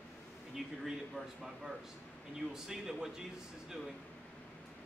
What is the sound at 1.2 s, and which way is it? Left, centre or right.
Speech, centre.